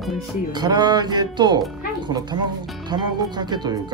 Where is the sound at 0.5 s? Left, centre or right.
Centre.